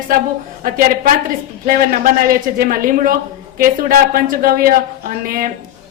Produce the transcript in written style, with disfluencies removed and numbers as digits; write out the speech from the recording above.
સાબુ અત્યારે 35 ફ્લેવરના બનાવીએ છીએ, જેમાં લીમડો, કેસુડા, પંચગવ્ય અને